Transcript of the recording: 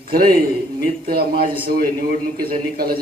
खरंय, मी तर माझी सवय निवडणुकीच्या निकालाच्या.